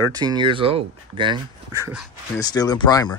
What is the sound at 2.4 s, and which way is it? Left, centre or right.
Speech, centre.